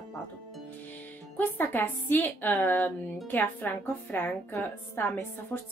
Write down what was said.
Questa Cassie, che è a fianco a Frank, sta messa forse.